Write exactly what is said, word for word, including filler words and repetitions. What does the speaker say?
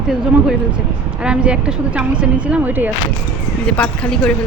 জমা করে ফেলছে। আর আমি যে একটা শুধু চামচ এনেছিলাম ওইটাই আছে, যে পাত খালি করে ফেলছে।